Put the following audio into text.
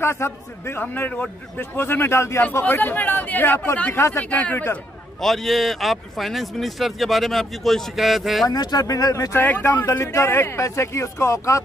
का सब हमने वो डिस्पोजल में डाल दिया। आपको कोई ये आपको दिखा सकते हैं ट्विटर। और ये आप फाइनेंस मिनिस्टर के बारे में आपकी कोई शिकायत है? फाइनेंस मिनिस्टर एकदम दलित, एक पैसे की उसको औकात।